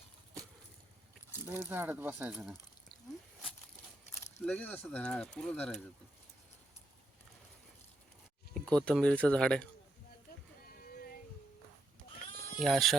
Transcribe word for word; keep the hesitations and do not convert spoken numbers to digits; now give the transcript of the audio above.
लय झाडात बसायचं नाही लगेच असं धरा, पुरं धरायचं ते. कोथिंबीरचं झाड आहे. या अशा.